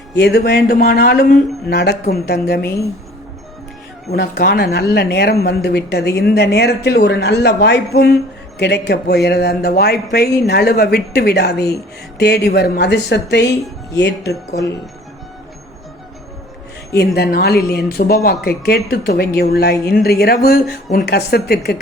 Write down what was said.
எது வேண்டுமானாலும் நடக்கும் தங்கமே. உனக்கான நல்ல நேரம் வந்துவிட்டது. இந்த நேரத்தில் ஒரு நல்ல வாய்ப்பும் கிடைக்கப் போகிறது. அந்த வாய்ப்பை நழுவ விட்டு விடாதே. தேடி வரும் அதிர்ஷ்டத்தை ஏற்றுக்கொள். இந்த நாளில் என் சுபவாக்கை கேட்டு துவங்கியுள்ளாய். இன்று இரவு உன் கஷ்டத்திற்கு